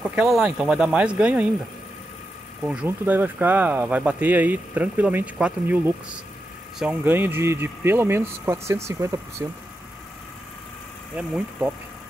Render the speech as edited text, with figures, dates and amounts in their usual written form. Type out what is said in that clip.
Com aquela lá, então vai dar mais ganho ainda. O conjunto daí vai bater aí tranquilamente 4 mil lux. Isso é um ganho de pelo menos 450%. É muito top.